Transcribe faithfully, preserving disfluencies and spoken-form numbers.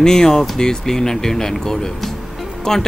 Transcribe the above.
Any of these clean and tuned encoders, contact.